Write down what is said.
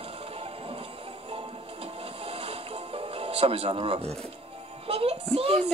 Somebody's on the roof. Maybe it's Santa.